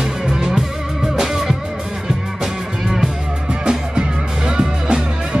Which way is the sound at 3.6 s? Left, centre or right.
Centre.